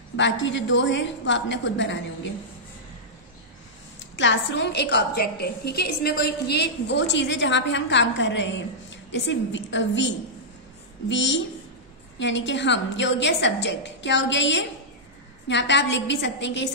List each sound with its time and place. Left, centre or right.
0.1 s a woman's voice: left
4.0 s a woman's voice: left